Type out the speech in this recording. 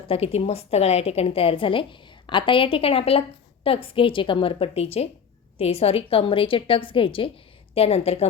आता किती मस्त गळा या ठिकाणी तयार झाले. आता या ठिकाणी आपल्याला टक्स घ्यायचे कमरपट्टीचे, ते सॉरी कमरेचे टक्स घ्यायचे. त्यानंतर.